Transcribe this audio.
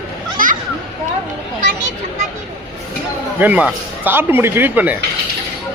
வேணுமா? சாப்பிட்டு முடி, ஃபினிஷ் பண்ணு.